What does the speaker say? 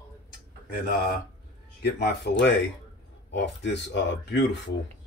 And get my fillet off this beautiful